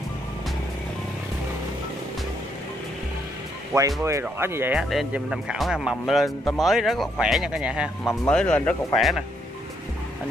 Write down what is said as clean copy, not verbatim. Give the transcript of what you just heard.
Quay với rõ như vậy á để anh chị mình tham khảo ha. Mầm lên mới rất là khỏe nha cả nhà ha, mầm mới lên rất là khỏe nè. Anh.